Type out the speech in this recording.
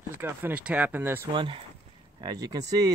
Just got finished tapping this one. As you can see,